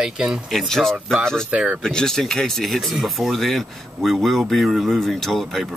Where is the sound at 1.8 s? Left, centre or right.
Centre.